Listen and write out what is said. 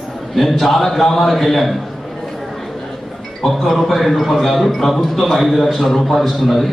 నేను చాలా గ్రామాలకు వెళ్ళాను. ఒక్క రూపాయి 2 రూపాయలు కాదు, ప్రభుత్వం 5 లక్షల రూపాయలు ఇస్తున్నది.